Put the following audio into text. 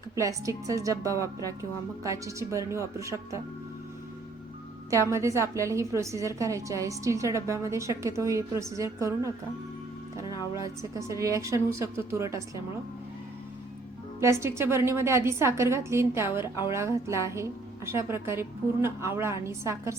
प्लॅस्टिकचा डब्बा वापरा किंवा मग काचेची बरणी वापरू शकता. त्यामध्येच आपल्याला ही प्रोसिजर करायची आहे. स्टीलच्या डब्यामध्ये शक्यतो ही प्रोसिजर करू नका, कारण आवळाचं कसं रिॲक्शन होऊ शकतो तुरट असल्यामुळं. प्लॅस्टिकच्या बरणीमध्ये आधी साखर घातली आणि त्यावर आवळा घातला आहे. अशा प्रकारे पूर्ण आवळा आणि साखर.